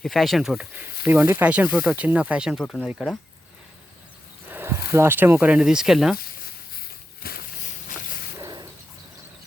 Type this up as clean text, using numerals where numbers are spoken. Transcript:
ఈ fashion fruit ఇదిగోండి, fashion fruit చిన్న ఫ్యాషన్ ఫ్రూట్ ఉన్నది ఇక్కడ. లాస్ట్ టైం ఒక రెండు తీసుకెళ్ళినా.